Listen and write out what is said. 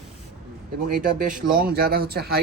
এবং এটা বেশ লং, যারা হচ্ছে হাই।